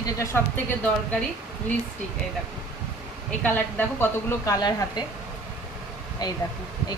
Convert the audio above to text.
যেটা সব থেকে দরকারি লিপস্টিক। এই দেখো, এই কালারটা দেখো, কতগুলো কালার হাতে। এই দেখো, এই।